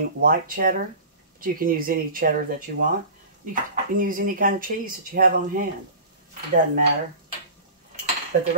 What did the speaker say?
White cheddar, but you can use any cheddar that you want. You can use any kind of cheese that you have on hand. It doesn't matter. But the